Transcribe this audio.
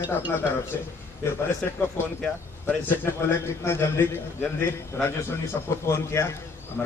था अपना तरफ से। फिर परेश सेठ को फोन किया, परेश सेठ ने बोला कितना जल्दी जल्दी, राजू सोनी सबको फोन किया। हमारा।